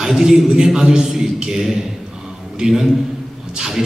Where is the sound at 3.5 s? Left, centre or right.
Centre.